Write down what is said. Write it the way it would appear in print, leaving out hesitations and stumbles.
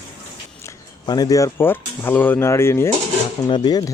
পানি দেওয়ার পর ভালোভাবে নাড়িয়ে নিয়ে ঢাকনা দিয়ে।